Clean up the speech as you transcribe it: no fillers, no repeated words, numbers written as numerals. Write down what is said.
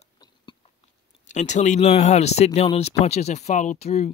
Until he learned how to sit down on his punches and follow through.